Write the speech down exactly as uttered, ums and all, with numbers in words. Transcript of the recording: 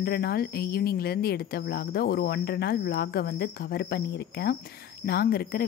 ஒன்றரை நாள் ஈவினிங்லேருந்து எடுத்த விலாக் தான். ஒரு ஒன்றரை நாள் விலாகை வந்து கவர் பண்ணியிருக்கேன். நாங்கள் இருக்கிற.